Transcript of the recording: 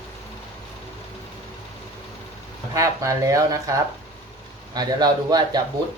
ภาพมาแล้วนะครับ เดี๋ยวเราดูว่าจะบูต